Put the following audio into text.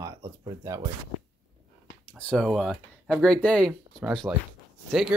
Let's put it that way. So have a great day. Smash like. Take care.